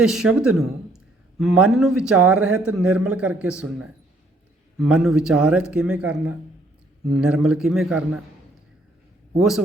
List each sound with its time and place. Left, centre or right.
0.0 s a man's voice: centre
9.4 s a man's voice: centre